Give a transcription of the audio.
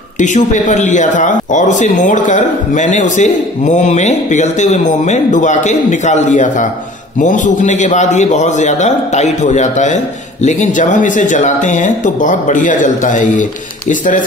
Tissue paper लिया था और उसे मोड़कर मैंने उसे मोम में, पिघलते हुए मोम में डुबा के निकाल दिया था। मोम सूखने के बाद ये बहुत ज्यादा टाइट हो जाता है, लेकिन जब हम इसे जलाते हैं तो बहुत बढ़िया जलता है ये। इस तरह।